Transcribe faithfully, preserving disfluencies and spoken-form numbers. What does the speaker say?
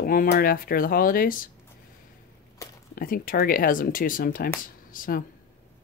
Walmart after the holidays. I think Target has them too sometimes. So.